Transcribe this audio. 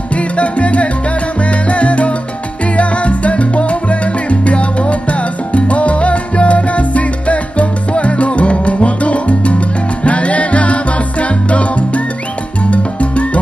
Y también el caramelero, y hasta el pobre limpiabotas, hoy llora sin desconsuelo. Como tú, nadie jamás cantó.